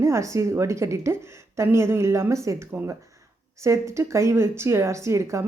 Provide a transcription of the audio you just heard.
அரிசி வடிகட்டிட்டு தண்ணி எதுவும் இல்லாமல் சேர்த்துக்கோங்க. சேர்த்துட்டு கை வச்சு அரிசி எடுக்காமல்.